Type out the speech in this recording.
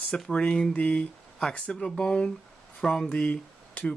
Separating the occipital bone from the two